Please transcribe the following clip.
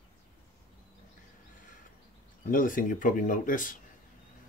Another thing you'll probably notice.